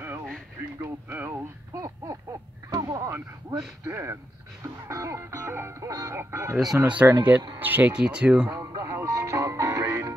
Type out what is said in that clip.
Jingle bells. Come on, let's dance. Yeah, this one was starting to get shaky too. On the housetop, rain.